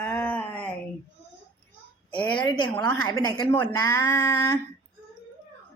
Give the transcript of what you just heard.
ย เอ๊ะแล้วเด็กๆของเราหายไปไหนกันหมดนะ?